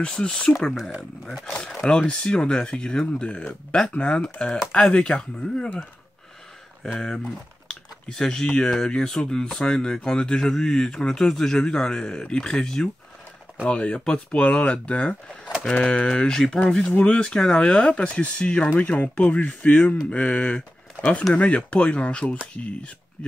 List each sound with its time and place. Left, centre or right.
0.0 s speech: left
0.6 s speech: centre
6.8 s speech: centre
8.1 s speech: centre
16.9 s speech: left